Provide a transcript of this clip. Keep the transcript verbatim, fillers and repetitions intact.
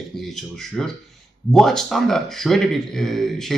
Çekmeye çalışıyor. Bu açıdan da şöyle bir şey.